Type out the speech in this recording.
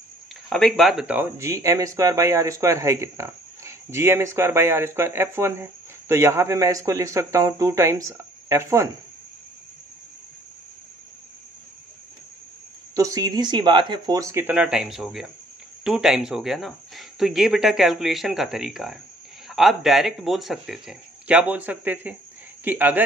अब एक बात बताओ, G M square by R square है कितना? G M square by R square F1 है, तो यहाँ पे मैं इसको लिख सकता हूँ 2 टाइम्स F1। तो सीधी सी बात है, फोर्स कितना टाइम्स हो गया, 2 टाइम्स हो गया ना। तो ये बेटा कैलकुलेशन का तरीका है। आप डायरेक्ट बोल सकते थे, क्या बोल सकते थे कि अगर